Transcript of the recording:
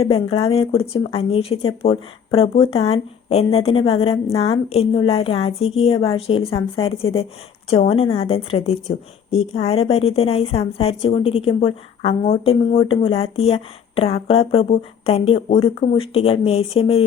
ബംഗ്ലാവിനെക്കുറിച്ചും അന്വേഷിച്ചപ്പോൾ പ്രഭു താൻ എന്നതിനു പകരം നാം എന്നുള്ള രാജകീയ ഭാഷയിൽ സംസാരിച്ചത് ജോനനാഥൻ ശ്രദ്ധിച്ചു. വികാരഭരിതനായി സംസാരിച്ചുകൊണ്ടിരിക്കുമ്പോൾ അങ്ങോട്ടുമിങ്ങോട്ടും ഉലാത്തിയ ഡ്രാക്കുള പ്രഭു തന്റെ ഉരുക്കുമുഷ്ടികൾ മേശമേൽ.